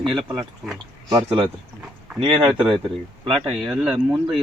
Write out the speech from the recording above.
ಇಲ್ಲ, ಪ್ಲಾಟ್ ಚಲೋ. ಪ್ಲಾಟ್ ಚಲೋ ಐತ್ರಿ. ನೀವೇನು ಹೇಳ್ತೀರ ರೈತರಿಗೆ? ಪ್ಲಾಟ್ ಎಲ್ಲ ಮುಂದೆ.